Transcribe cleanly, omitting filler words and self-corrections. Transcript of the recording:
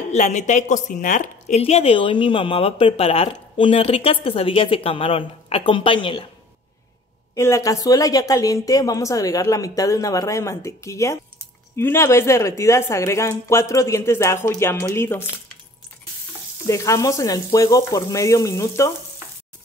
La neta de cocinar. El día de hoy mi mamá va a preparar unas ricas quesadillas de camarón. Acompáñenla. En la cazuela ya caliente vamos a agregar la mitad de una barra de mantequilla y una vez derretida se agregan 4 dientes de ajo ya molidos. Dejamos en el fuego por medio minuto.